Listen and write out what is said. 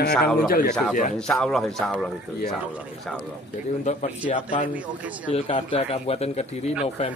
Insya Allah, muncul ya, Gus, ya. Insya Allah, insya Allah itu, insya Allah, insya Allah. Jadi untuk persiapan Pilkada Kabupaten Kediri November.